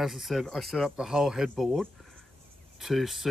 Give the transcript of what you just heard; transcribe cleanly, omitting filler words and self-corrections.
As I said, I set up the whole headboard to